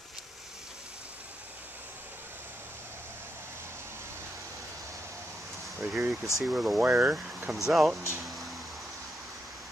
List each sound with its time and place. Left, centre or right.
5.8 s speech: centre
7.5 s speech: centre
8.2 s a sound: centre